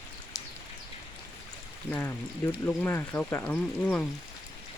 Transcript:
น้ำหยุดลงมาเขาก็เอางวง